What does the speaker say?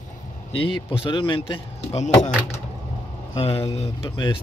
Y posteriormente vamos a